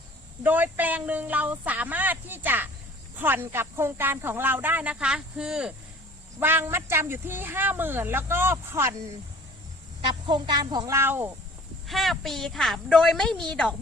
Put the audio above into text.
โดยแปลงหนึ่งเราสามารถที่จะผ่อนกับโครงการของเราได้นะคะ คือ วางมัดจำอยู่ที่ 50,000 แล้วก็ผ่อน กับโครงการของเรา 5 ปีค่ะ โดยไม่มีดอก